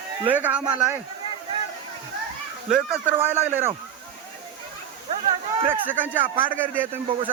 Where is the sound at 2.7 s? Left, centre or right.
Centre.